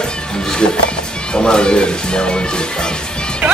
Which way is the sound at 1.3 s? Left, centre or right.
Left.